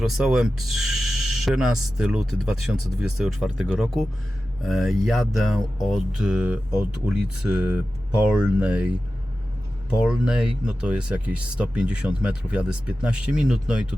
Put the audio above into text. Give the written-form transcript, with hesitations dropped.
Rosołem, 13 luty 2024 roku. Jadę od ulicy Polnej, no to jest jakieś 150 metrów, jadę z 15 minut, no i tu.